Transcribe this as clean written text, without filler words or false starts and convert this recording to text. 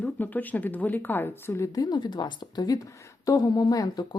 Абсолютно точно відволікають цю людину від вас. Тобто від того моменту, коли